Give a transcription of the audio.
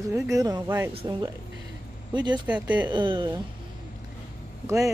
We good on wipes, and we just got that glass.